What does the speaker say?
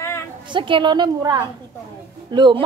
Sekilone murah. Lho.